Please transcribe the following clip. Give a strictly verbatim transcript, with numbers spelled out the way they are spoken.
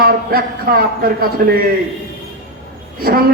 ব্যাখ্যা আপনার কাছে নেই।